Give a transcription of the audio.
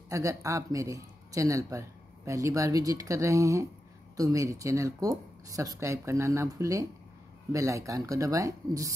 अगर आप मेरे चैनल पर पहली बार विजिट कर रहे हैं तो मेरे चैनल को सब्सक्राइब करना ना भूलें, बेल आइकन को दबाएं।